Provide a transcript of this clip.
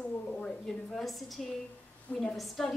Or at university. We never studied.